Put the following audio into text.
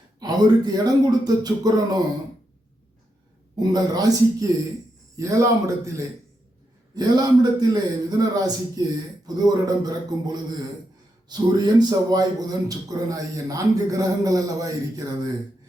அவருக்கு இடம் கொடுத்த சுக்கிரனும் உங்கள் ராசிக்கு ஏழாம் இடத்திலே மிதுன ராசிக்கு புது வருடம் பிறக்கும் பொழுது சூரியன், செவ்வாய், புதன், சுக்கிரன் ஆகிய 4 கிரகங்கள் அல்லவா இருக்கிறது.